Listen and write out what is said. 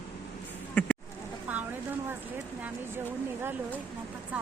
आता 1:45 वाजलेत आणि आम्ही जेवून निघालोय. आता.